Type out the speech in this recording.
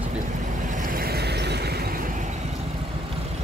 Ndio.